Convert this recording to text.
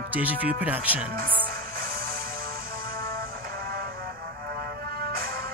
Deja Vu Productions.